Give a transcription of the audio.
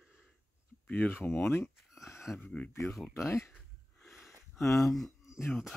Beautiful morning. Have a beautiful day. Yeah, we'll